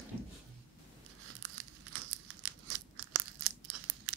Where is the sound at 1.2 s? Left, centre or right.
Right.